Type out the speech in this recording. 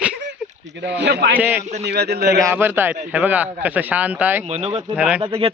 ते घाबरतायत. हे बघा कसं शांत आहे धरण.